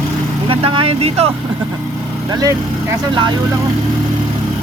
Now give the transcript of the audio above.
Ang ganda nga yun dito. Dalhin. Kaso layo lang oh.